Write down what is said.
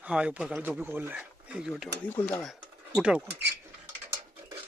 हाँ, ये ऊपर का दो भी खोल ले, एक ये खुल जाएगा, उठा खोल।